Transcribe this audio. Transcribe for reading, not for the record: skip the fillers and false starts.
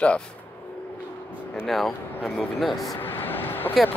Stuff. And now I'm moving this. Okay, I